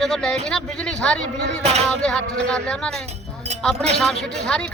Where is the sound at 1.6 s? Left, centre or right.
Right.